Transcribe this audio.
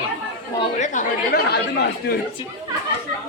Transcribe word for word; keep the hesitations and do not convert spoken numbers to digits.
খাবারগুলো নষ্ট হচ্ছে।